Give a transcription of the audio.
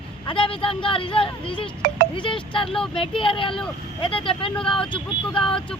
అదేవిధంగా రిజిస్టర్లు, మెటీరియల్ ఏదైతే పెన్ను కావచ్చు, బుక్ కావచ్చు.